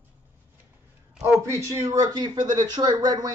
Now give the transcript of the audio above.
O-Pee-Chee rookie for the Detroit Red Wings.